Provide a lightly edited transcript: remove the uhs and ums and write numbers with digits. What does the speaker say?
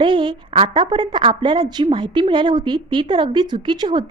अरे, आतापर्यंत आपल्याला जी माहिती मिळाली होती ती तर अगदी चुकीची होती.